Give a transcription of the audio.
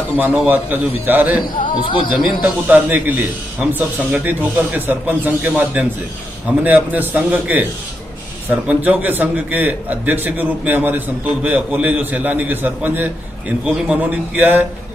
तो मानववाद का जो विचार है उसको जमीन तक उतारने के लिए हम सब संगठित होकर के सरपंच संघ के माध्यम से हमने अपने संघ के सरपंचों के संघ के अध्यक्ष के रूप में हमारे संतोष भाई अकोले जो सैलानी के सरपंच है, इनको भी मनोनीत किया है।